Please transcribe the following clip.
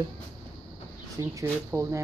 Çünki pul nə